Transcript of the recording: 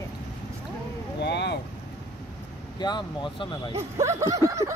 वाह क्या मौसम है भाई।